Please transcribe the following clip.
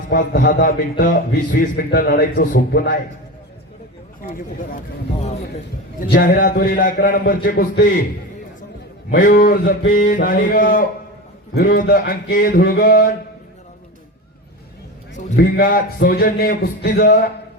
5, 10-10 मिनिटं, 20-20 मिनिटं लढायचं सोपं नाही. जाहिरातवरील 11 नंबरची कुस्ती, मयूर जपे नालेगाव विरुद्ध अंकित हुळगण भिंगा. सौजन्य कुस्तीचं.